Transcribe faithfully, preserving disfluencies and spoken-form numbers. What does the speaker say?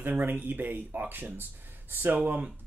Than running eBay auctions. So um,